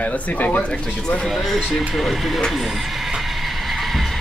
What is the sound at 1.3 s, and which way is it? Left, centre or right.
Speech, centre.